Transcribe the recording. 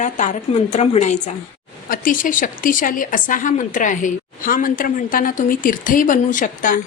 तारक मंत्र म्हणायचा. अतिशय शक्तिशाली असा हा मंत्र आहे. हा मंत्र म्हणताना तुम्ही तीर्थही बनवू शकता.